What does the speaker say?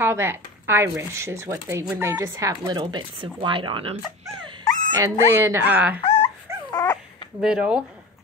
Call that Irish is what they, when they just have little bits of white on them. And then little.